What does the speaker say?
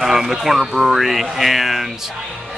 The Corner Brewery and